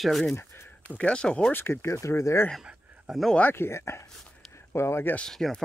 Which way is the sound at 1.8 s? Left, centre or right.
Left.